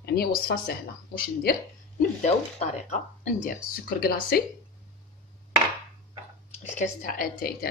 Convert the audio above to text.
يعني وصفه سهلة. واش ندير؟ نبداو بالطريقة. ندير سكر glacé، الكاس تاع اتاي تاع.